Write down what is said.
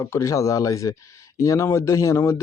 করে সাজা লাইছে। ইয়ানোর মধ্যে হিয়ানোর মধ্যে।